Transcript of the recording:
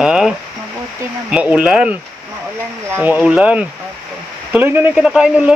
Ha? Mabuti naman. Maulan. Maulan lang. Maulan. Opo. Tuloy nyo na yung kinakain nyo.